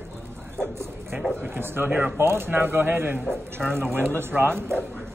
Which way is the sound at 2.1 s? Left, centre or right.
Right.